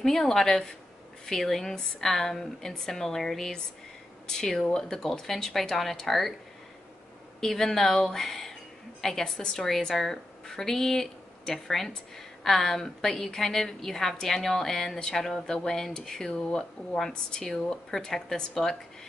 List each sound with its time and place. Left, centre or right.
0.0 s speech: centre
7.3 s speech: centre